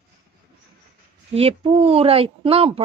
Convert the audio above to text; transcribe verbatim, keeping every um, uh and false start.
ये पूरा इतना।